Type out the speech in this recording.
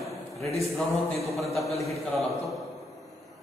Reddish brown होत नाही तोपर्यंत आपल्याला हीट करावा लागतो.